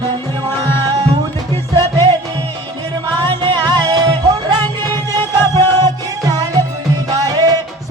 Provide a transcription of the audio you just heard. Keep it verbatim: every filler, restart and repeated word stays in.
दूध की सफेदी निर्माण आए, रंगीन कपड़ों की चाल खुली जाए।